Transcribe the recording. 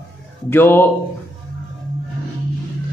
जो।